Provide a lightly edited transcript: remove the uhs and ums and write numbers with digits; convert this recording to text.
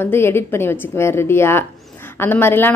வந்து எடிட் பண்ணி வச்சுக்குவேன் ரெடியாக. அந்த மாதிரிலாம்.